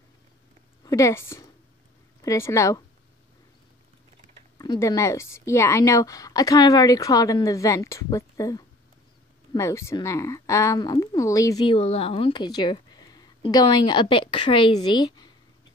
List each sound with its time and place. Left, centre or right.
0.8 s speech: centre
4.6 s speech: centre